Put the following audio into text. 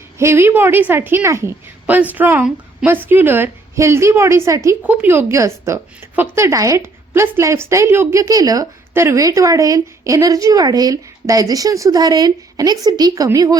Heavy बॉडीसाठी नाही, पण strong, muscular, healthy बॉडीसाठी खूप योग्य असतं. फक्त diet plus lifestyle योग्य केलं तर वेट वाढेल, एनर्जी वाढेल, डायजेशन सुधारेल, अँक्झायटी कमी होईल.